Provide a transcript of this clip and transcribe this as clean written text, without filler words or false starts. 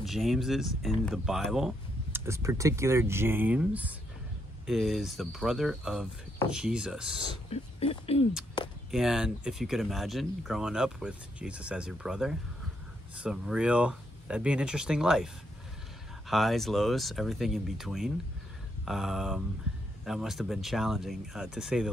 Jameses in the Bible. This particular James is the brother of Jesus. And if you could imagine growing up with Jesus as your brother, that'd be an interesting life. Highs, lows, everything in between. That must have been challenging, to say the